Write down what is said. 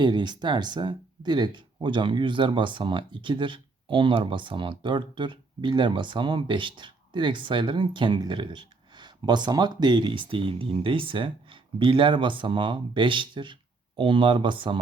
Değeri isterse direkt hocam yüzler basamağı 2'dir, onlar basamağı 4'tür, birler basamağı 5'tir. Direkt sayıların kendileridir. Basamak değeri isteyildiğinde ise birler basamağı 5'tir, onlar basamağı